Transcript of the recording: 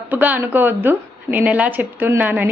తప్పుగా అనుకోవద్దు నేను ఎలా చెప్తున్నానని.